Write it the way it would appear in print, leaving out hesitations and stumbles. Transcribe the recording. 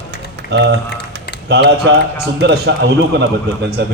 काळाच्या सुंदर अशा अवलोकनाबद्दल त्यांचा.